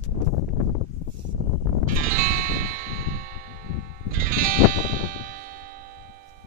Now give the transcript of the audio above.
(no speech)